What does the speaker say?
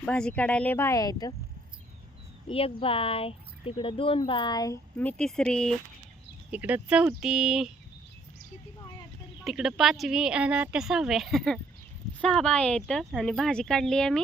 भाजी काढायला बाया आहेत. एक बाय तिकडं, दोन बाय, मी तिसरी, इकडं चौथी, तिकडं पाचवी आणि त्या सहाव्या. सहा बाया आहेत आणि भाजी काढली आम्ही.